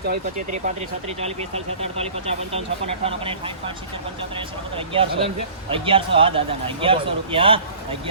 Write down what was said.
24, 25, 30, 35, 36, 40, 45, 47, 48, 50, 55, 56, 58, 59, 60, 65, 70, 75, 1100, 1100. હા દાદાના 1100 રૂપિયા.